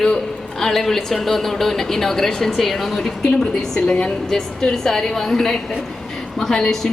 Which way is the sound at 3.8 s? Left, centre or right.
Left.